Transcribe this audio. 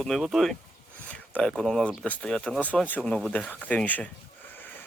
Водою. Так як воно у нас буде стояти на сонці, воно буде активніше.